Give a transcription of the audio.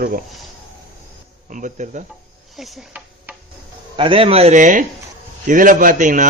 இருக்கும். 50 தான். Yes sir. அதே மாதிரி இதில் பார்த்தீங்கன்னா.